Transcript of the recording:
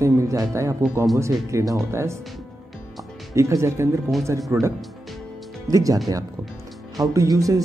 मिल जाता है। आपको कॉम्बो सेट लेना होता है, 1000 के अंदर बहुत सारे प्रोडक्ट दिख जाते हैं आपको। How to use.